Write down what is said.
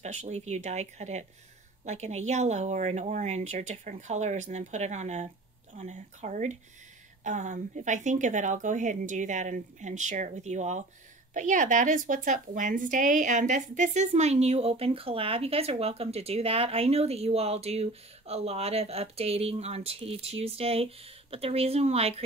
Especially if you die cut it like in a yellow or an orange or different colors and then put it on a card. If I think of it, I'll go ahead and do that and share it with you all. But yeah, that is What's Up Wednesday. And this is my new open collab. You guys are welcome to do that. I know that you all do a lot of updating on Tea Tuesday, but the reason why I